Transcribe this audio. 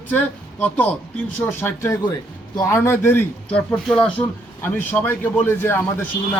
হচ্ছে কত? 360 টাকা করে। তো আর নয় দেরি, চটপট চলে আসুন। আমি সবাইকে বলি যে আমাদের শোরুমে।